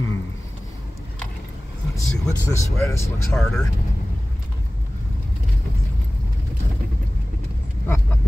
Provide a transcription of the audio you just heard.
Let's see, what's this way? This looks harder.